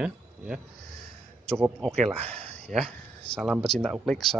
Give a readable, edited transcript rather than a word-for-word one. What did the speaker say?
Ya, cukup oke lah ya. Salam pecinta uklik.